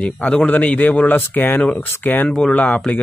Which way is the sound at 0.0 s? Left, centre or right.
Centre.